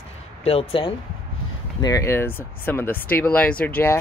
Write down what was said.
built in. There is some of the stabilizer jacks.